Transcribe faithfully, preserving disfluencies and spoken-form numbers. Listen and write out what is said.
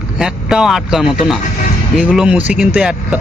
একটাও আটকার মতো না। এগুলো মুসি কিন্তু।